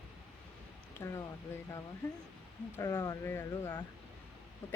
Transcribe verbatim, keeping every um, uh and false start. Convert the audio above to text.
ตลอดเลยเราอะ ตลอดเลยเหรอลูกเหรอ?